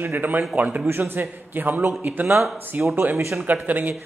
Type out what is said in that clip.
Determined contribution है कि हम लोग इतना CO2 emission cut करेंगे।